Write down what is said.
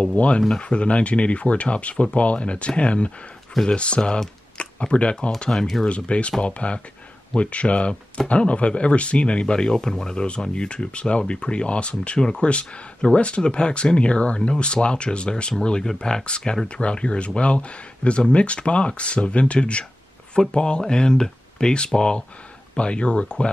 1 for the 1984 Topps football and a 10 for this Upper Deck All-Time Heroes of Baseball pack, which I don't know if I've ever seen anybody open one of those on YouTube, so that would be pretty awesome too. And of course, the rest of the packs in here are no slouches. There are some really good packs scattered throughout here as well. It is a mixed box of vintage football and baseball by your request.